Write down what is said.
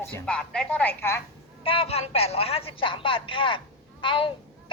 60 บาทได้เท่าไหร่คะ 9,853 บาทค่ะ เอา